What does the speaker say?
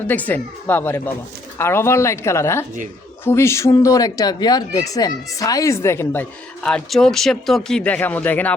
দেখছেন, বাবারে বাবা। আর over light colour, হ্যাঁ? জি। খুবই সুন্দর একটা পেয়ার, দেখছেন সাইজ দেখেন ভাই, আর চোখ শেপ তো কি দেখামো দেখেন।